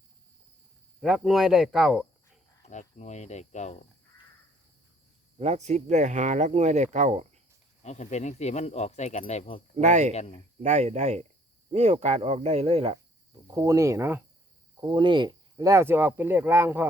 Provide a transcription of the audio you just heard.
หลักหน่วยได้เก้า หลักหน่วยได้เก้า หลักสิบได้ห้าหลักหน่วยได้เก้า เอาคันเป็นจังซี่มันออกใส่กันได้พอ ได้ กันนะ ได้ มีโอกาสออกได้เลยล่ะ คู่นี้เนาะคู่นี้แล้วจะออกเป็นเลขล่างพ่อ